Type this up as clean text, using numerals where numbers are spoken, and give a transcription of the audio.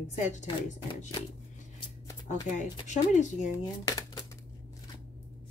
Sagittarius energy. Okay, show me this union.